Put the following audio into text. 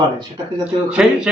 পারে সেটাকে যাতে। সেই।